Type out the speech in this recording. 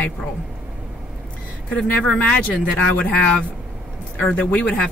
April. Could have never imagined that I would have, or that we would have.